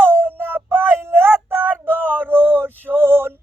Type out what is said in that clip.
না পাইলে তার দর্শন।